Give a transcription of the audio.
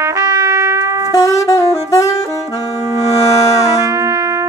(no speech)